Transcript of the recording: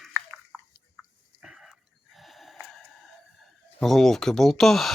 Головки болта.